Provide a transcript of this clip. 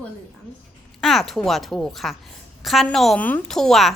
ถั่วเหลือง ถั่วถูกค่ะ ขนมถั่ว